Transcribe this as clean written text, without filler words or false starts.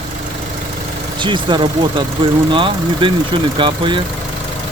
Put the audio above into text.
Чиста робота двигуна, ніде нічого не капає.